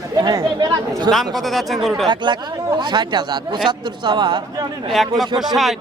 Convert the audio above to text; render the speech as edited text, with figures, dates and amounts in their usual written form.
হ্যাঁ। দাম কত যাচ্ছেন গরুটা? 1,60,000, 75 চাওয়া। 1,60,000।